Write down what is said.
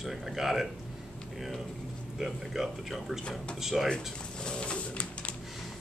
Saying I got it, and then they got the jumpers down to the site within.